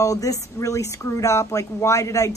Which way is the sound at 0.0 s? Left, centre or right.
Left.